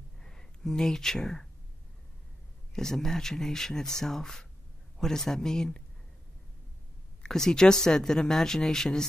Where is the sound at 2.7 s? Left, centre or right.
Centre.